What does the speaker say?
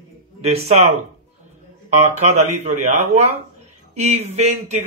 De sal a cada litro de agua y 20.